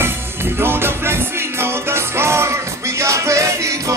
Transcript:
We know the flex, we know the score. We are ready for.